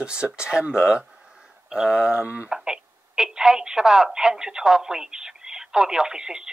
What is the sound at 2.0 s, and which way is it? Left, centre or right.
Speech, right.